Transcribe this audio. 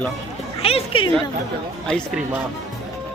Ice cream. ஐஸ்கிரீமா?